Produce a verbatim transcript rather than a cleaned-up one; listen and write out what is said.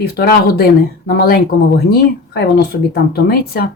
Півтора години на маленькому вогні, хай воно собі там томиться.